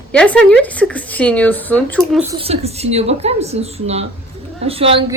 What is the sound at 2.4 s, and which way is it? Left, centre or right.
A woman's voice, right.